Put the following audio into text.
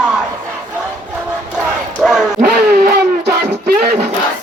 We want justice.